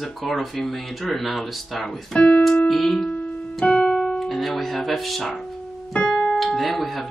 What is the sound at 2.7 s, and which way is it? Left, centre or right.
Speech, centre.